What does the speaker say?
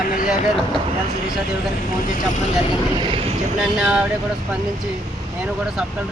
MLA గారు మిర్యాల శిరీషాదేవి గారికి phone చేసి చెప్పడం జరిగింది. చెప్పిన వెంటనే ఆవిడే కూడా స్పందించి నేను కూడా సబ్ కలెక్టర్.